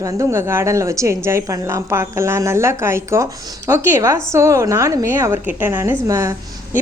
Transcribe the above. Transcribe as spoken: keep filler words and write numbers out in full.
வந்து உங்கள் கார்டனில் வச்சு என்ஜாய் பண்ணலாம், பார்க்கலாம், நல்லா காய்க்கும். ஓகேவா? ஸோ நானுமே அவர்கிட்ட நான்.